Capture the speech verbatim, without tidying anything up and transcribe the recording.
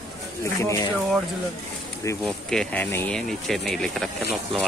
लेकिन ये रिबॉक के है नहीं है, नीचे नहीं लिख रखे लोकल।